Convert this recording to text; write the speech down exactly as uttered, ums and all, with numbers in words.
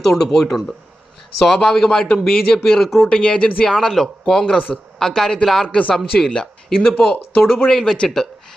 എടുത്തുകൊണ്ട് പോയിട്ടുണ്ട്. സ്വാഭാവികമായിട്ടും B J P recruiting agency ആണല്ലോ കോൺഗ്രസ്, അക്കാര്യത്തിൽ ആർക്കും സംശയമില്ല. ഇന്നിപ്പോൾ തൊടുപുഴയിൽ വെച്ചിട്ട്